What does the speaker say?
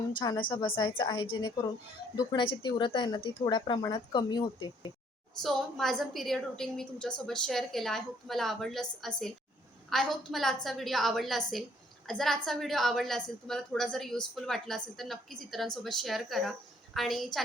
छान असं बसायचं आहे, जेणेकरून दुखण्याची तीव्रता आहे ना ती थोड्या प्रमाणात कमी होते. सो माझं पिरियड रुटीन मी तुमच्यासोबत शेअर केलं. I hope तुम्हाला आवडलं असेल. I hope तुम्हाला आजचा व्हिडिओ आवडला असेल. जर आजचा व्हिडिओ आवडला असेल, तुम्हाला थोडा जर युजफुल वाटला असेल, तर नक्कीच इतरांसोबत शेअर करा आणि.